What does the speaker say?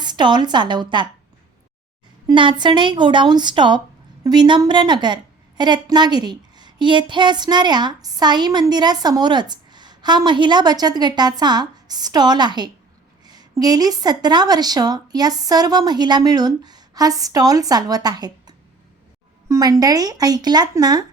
Stall चालवतात. नाचणे godown stop, विनम्रनगर, Ratnagiri येथे असणाऱ्या साई मंदिरासमोरच हा महिला बचत गटाचा स्टॉल आहे. गेली 17 वर्ष या सर्व महिला मिळून हा स्टॉल चालवत आहेत. मंडळी, ऐकलात ना?